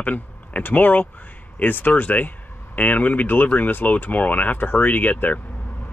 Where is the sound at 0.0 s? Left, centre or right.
Left.